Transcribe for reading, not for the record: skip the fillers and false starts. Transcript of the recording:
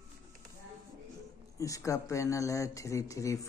इसका पैनल है 334।